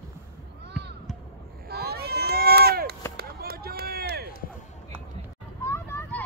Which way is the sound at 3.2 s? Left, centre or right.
Right.